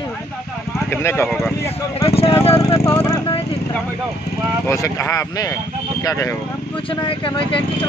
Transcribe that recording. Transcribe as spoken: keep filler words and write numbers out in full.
कितने का होगा? छः हजार रुपये पाव नहीं दिखता। तो उनसे कहा आपने तो क्या कहे वो? हम कुछ नहीं कहना, कहें कि।